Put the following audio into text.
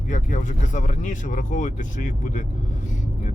Як я вже казав раніше, враховуйте, що їх буде.